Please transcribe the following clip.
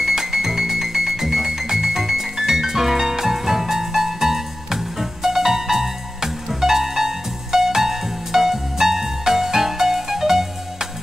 (no speech)